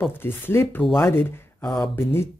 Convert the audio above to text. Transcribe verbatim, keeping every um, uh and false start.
Of the slab provided uh, beneath.